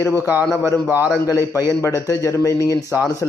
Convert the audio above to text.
தீர்வு காண வரும் வாரங்களை பயன்படுத்த ஜெர்மனியின் சான்சலர்.